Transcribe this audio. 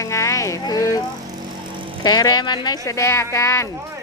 ไง คือแข็งแรงมันไม่แสดงอาการ